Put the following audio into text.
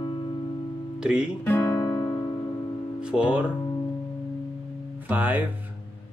3, 4, 5.